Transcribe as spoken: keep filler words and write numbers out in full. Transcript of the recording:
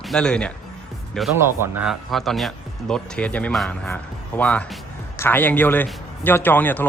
ได้เลยเนี่ย เดี๋ยวต้องรอก่อนนะฮะ เพราะตอนเนี้ยรถ test ยังไม่มานะฮะ เพราะว่าขายอย่างเดียวเลย ยอดจองเนี่ยถล่ม